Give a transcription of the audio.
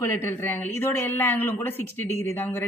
Equilateral triangle. இதோட எல்லா ஆங்கிளும் கூட 60 டிகிரி தான். அவங்க.